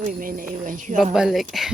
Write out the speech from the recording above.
Uy, may naiwan siya. Babalik.